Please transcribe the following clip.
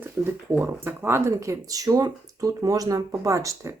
Декору. Закладинки, що тут можна побачити?